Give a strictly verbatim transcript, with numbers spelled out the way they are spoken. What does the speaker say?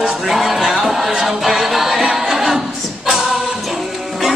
Ringing out, there's no way the band could lose.